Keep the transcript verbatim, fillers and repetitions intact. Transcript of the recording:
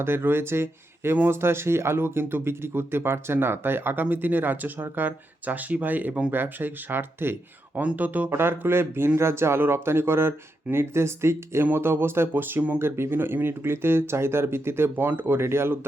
তাদের রয়েছে। এই অবস্থায় সেই আলু কিন্তু বিক্রি করতে পারছেন না। তাই আগামী দিনে রাজ্য সরকার চাষি ভাই এবং ব্যবসায়িক স্বার্থে অন্তত বর্ডার খুলে ভিন রাজ্যে আলু রপ্তানি করার নির্দেশ দিক। এমতো অবস্থায় পশ্চিমবঙ্গের বিভিন্ন ইউনিটগুলিতে চাহিদার ভিত্তিতে বন্ড ও রেডি আলুর।